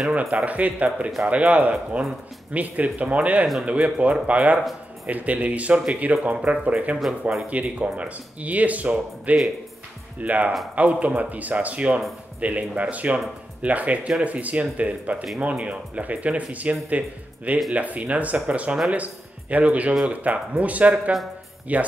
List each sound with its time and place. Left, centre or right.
0.1 s speech: right